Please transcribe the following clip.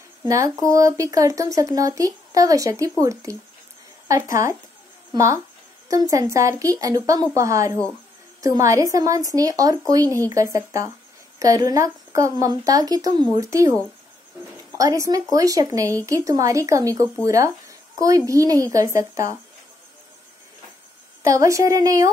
न कोऽपि कर्तुं शक्नोति तव क्षतिपूर्ति। अर्थात माँ, तुम संसार की अनुपम उपहार हो। तुम्हारे समान स्नेह और कोई नहीं कर सकता। करुणा ममता की तुम मूर्ति हो और इसमें कोई शक नहीं कि तुम्हारी कमी को पूरा कोई भी नहीं कर सकता। तव शरणयो।